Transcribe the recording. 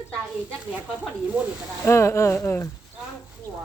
ตาเอกจักแดดค่อยพอดีหมู่นี่ก็ได้ เออเออเออ กลางขัว